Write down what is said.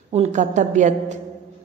उनका तबीयत।